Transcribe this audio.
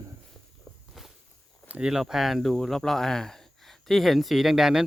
อันนี้เราแพนดูรอบๆที่เห็นสีแดงๆนั้น